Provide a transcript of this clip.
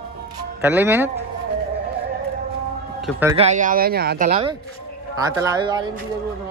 कर ले मेहनत। कि फिर का आवे हाथ हलावे, हाथ हलावे वाले की जरूरत।